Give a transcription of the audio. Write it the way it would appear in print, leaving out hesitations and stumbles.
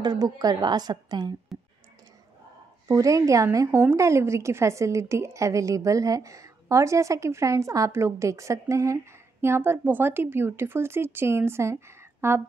Order book करवा सकते हैं। पूरे इंडिया में होम डिलीवरी की फैसिलिटी अवेलेबल है। और जैसा कि फ्रेंड्स आप लोग देख सकते हैं, यहाँ पर बहुत ही ब्यूटीफुल सी चेन्स हैं। आप।